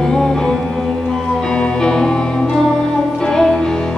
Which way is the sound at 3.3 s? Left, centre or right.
Centre.